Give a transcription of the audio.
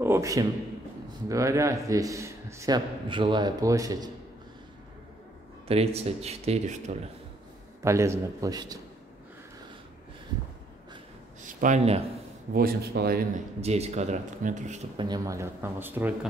В общем говоря, здесь вся жилая площадь 34, что ли, полезная площадь. Спальня 8,5-9 квадратных метров, чтобы понимали, вот новостройка.